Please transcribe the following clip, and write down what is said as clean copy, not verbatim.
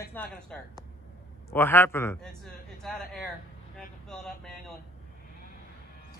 It's not gonna start. What happened? It's out of air. You're gonna have to fill it up manually.